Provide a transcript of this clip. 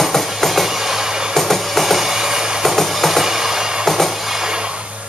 (no speech)